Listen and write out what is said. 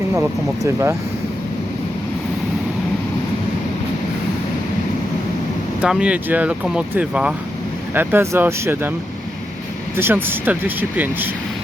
Inną lokomotywę. Tam jedzie lokomotywa EP07 1045.